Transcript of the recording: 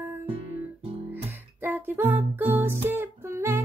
딱히 벗고 싶은.